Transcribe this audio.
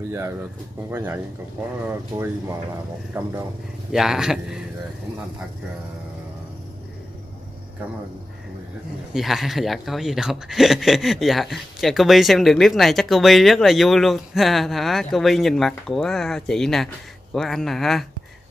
Bây giờ tôi cũng có nhận, còn có cô y mà là 100 đô. Dạ. Thì cũng thành thật cảm ơn cô rất nhiều. Dạ, dạ có gì đâu. Dạ, cô Bi xem được clip này chắc cô Bi rất là vui luôn. Đó, cô Bi nhìn mặt của chị nè, của anh nè ha.